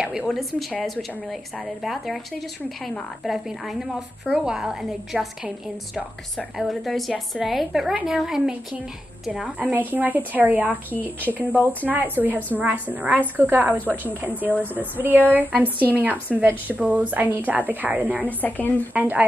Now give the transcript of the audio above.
Yeah, we ordered some chairs, which I'm really excited about. They're actually just from Kmart, but I've been eyeing them off for a while and they just came in stock. So I ordered those yesterday. But right now I'm making dinner. I'm making like a teriyaki chicken bowl tonight. So we have some rice in the rice cooker. I was watching Kenzie Elizabeth's video. I'm steaming up some vegetables. I need to add the carrot in there in a second. And I